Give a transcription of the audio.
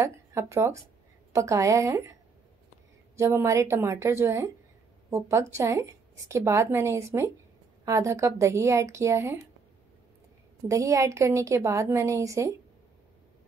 तक अप्रॉक्स पकाया है। जब हमारे टमाटर जो हैं वो पक जाएं, इसके बाद मैंने इसमें आधा कप दही ऐड किया है। दही ऐड करने के बाद मैंने इसे